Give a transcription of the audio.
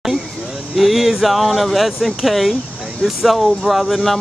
He is the owner of S&K, the Soul Brother,